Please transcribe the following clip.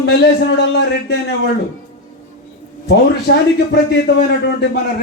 మెలేసినడల్లా రెడ్డి అనేవాళ్ళు. పౌరుషానికి ప్రతీతమైనటువంటి మన.